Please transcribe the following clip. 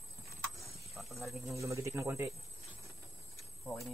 Pag narinig nyo lumagitik ng konti, okay na.